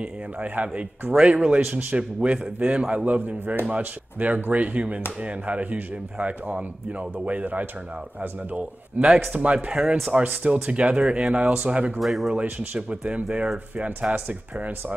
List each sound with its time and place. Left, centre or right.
0.0 s speech: right
1.1 s speech: centre
9.0 s speech: centre
9.3 s speech: right
12.0 s speech: centre
12.4 s speech: right